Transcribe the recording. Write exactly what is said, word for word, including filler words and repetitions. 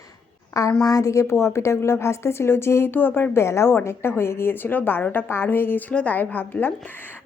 আর মা এদিকে পোয়া পিঠাগুলো ভাজতেছিল, যেহেতু আবার বেলাও অনেকটা হয়ে গিয়েছিলো, বারোটা পার হয়ে গিয়েছিলো, তাই ভাবলাম।